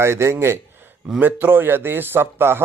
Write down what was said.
देंगे। मित्रों, यदि सप्ताह।